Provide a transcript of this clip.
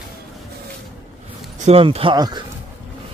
Seven Park。